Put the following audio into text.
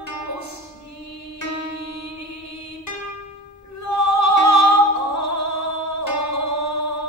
し。